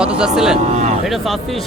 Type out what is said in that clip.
কত চাচ্ছিলেন? এটা চাচ্ছি।